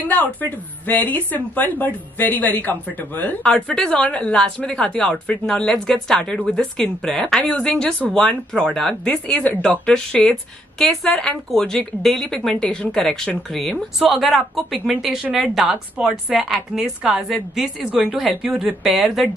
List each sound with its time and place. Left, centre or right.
0.0 s a woman's voice: left
3.4 s speech: centre
7.4 s a woman's voice: centre